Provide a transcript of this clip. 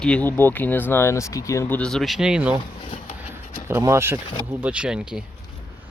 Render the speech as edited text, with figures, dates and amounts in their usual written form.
Такий глибокий, не знаю, наскільки він буде зручний, але кармашек глибоченький.